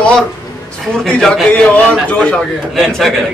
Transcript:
और स्फूर्ति जाग गई है और जोश आ गया है। नहीं, अच्छा करेंगे।